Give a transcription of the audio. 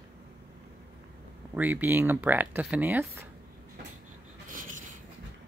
Were you being a brat to Phineas?